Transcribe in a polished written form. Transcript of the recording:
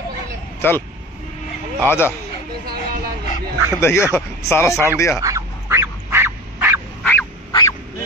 चल आजा। देखियो सारा सामान दिया।